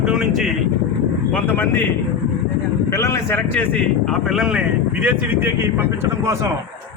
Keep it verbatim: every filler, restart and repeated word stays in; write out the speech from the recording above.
నుంచి కొంతమంది పిల్లల్ని సెలెక్ట్ చేసి ఆ పిల్లల్ని విదేశీ విద్యకి పంపించడం కోసం.